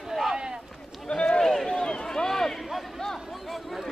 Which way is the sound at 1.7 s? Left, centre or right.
Left.